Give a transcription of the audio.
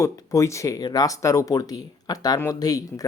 বইছে রাস্তার ওপর দিয়ে, আর তার মধ্যেই।